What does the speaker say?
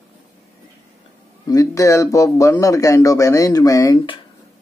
With the help of burner kind of arrangement.